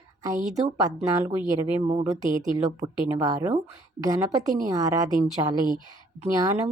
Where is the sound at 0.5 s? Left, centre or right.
Centre.